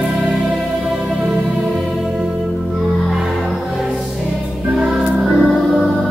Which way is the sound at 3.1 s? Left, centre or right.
Centre.